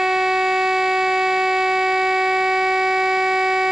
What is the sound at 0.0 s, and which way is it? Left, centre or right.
Siren, centre.